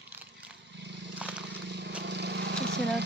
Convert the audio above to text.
Sina.